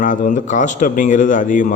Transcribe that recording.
ஆனால் அது வந்து காஸ்ட் அப்படிங்கிறது அதிகமாக.